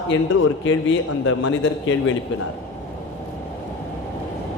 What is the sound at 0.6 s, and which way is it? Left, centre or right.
Speech, left.